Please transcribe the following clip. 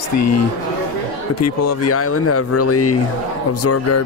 The people of the island have really absorbed our